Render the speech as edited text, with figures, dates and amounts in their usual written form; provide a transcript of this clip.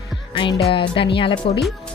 And ధనియాల పొడి.